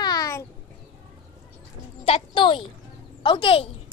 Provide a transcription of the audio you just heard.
Datoy. Okay.